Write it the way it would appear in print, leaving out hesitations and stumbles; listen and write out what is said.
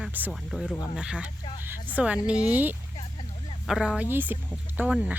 าพสวนโดยรวมนะคะ สวนนี้ 126 ต้นนะ